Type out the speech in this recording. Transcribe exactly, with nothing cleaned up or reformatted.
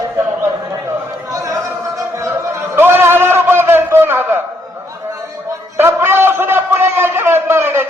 दोन हजार रुपये दंड, दोन हजार. टपऱ्यावर सुद्धा पुढे घ्यायच्या नाहीत मराठ्याच्या.